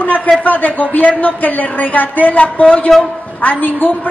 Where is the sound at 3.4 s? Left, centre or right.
Left.